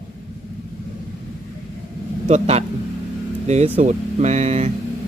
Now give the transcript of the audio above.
ตัวตัด หรือสูตรมา